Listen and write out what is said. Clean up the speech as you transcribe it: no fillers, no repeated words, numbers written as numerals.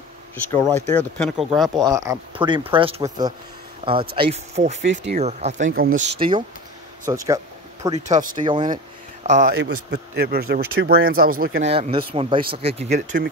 Just go right there, the Pinnacle Grapple. I'm pretty impressed with the, it's A450 or I think on this steel. So it's got pretty tough steel in it. There was two brands I was looking at, and this one basically could get it to me.